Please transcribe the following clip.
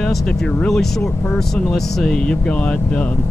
If you're a really short person, let's see, you've got